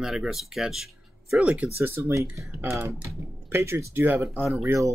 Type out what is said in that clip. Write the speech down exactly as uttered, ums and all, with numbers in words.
That aggressive catch fairly consistently. Um, Patriots do have an unreal